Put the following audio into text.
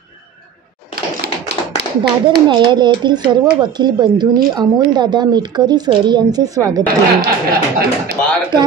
दादर न्यायालयातील सर्व वकील बंधूंनी अमोलदादा मिटकरी सर यांचे स्वागत केले.